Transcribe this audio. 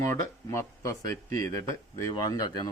അങ്ങോട്ട് മൊത്തം സെറ്റ് ചെയ്തിട്ട് ഈ വങ്കൊക്കെ ഒന്ന്.